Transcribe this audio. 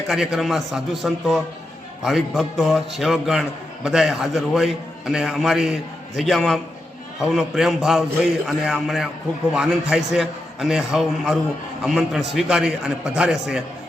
કાર્યક્રમમાં સાધુ સંતો, ભાવિક ભક્તો, સેવકગણ બધાએ હાજર હોય અને અમારી જગ્યામાં હવનો પ્રેમ ભાવ જોઈ અને અમને ખૂબ ખૂબ આનંદ થાય છે અને હવ મારું આમંત્રણ સ્વીકારી અને પધારે છે.